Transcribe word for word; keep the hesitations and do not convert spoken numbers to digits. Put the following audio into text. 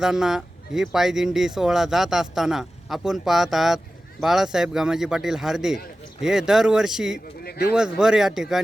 ही पायदिंडी सोहळा जात असताना आपण पाहत आहात, बाळासाहेब गमाजी पाटील हारदे हे दरवर्षी दिवसभर या ठिकाणी.